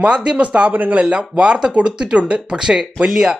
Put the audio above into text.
മാധ്യമ സ്ഥാപനങ്ങളെല്ലാം വാർത്ത കൊടുത്തിട്ടുണ്ട്. പക്ഷേ വലിയ